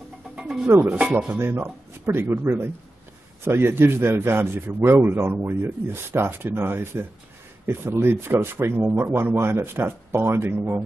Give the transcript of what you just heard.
A little bit of slop in there, not, it's pretty good really. So yeah, it gives you that advantage if you weld it on or you're stuffed, you know, if the lid's got to swing one way and it starts binding, well,